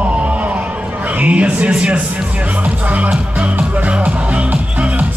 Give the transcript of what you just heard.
Yes.